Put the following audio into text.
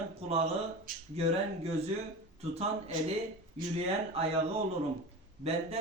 Kulağı, gören gözü, tutan eli, yürüyen ayağı olurum. Benden